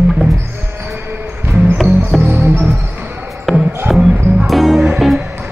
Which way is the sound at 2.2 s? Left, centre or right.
Right.